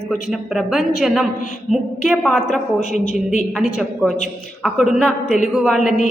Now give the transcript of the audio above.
తీసుకొచ్చిన ప్రభంజనం ముఖ్య పాత్ర పోషించింది అని చెప్పుకోవచ్చు. అక్కడున్న తెలుగు వాళ్ళని,